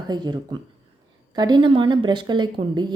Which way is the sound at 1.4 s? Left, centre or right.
Centre.